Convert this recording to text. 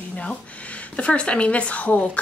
You know, the first, I mean, this whole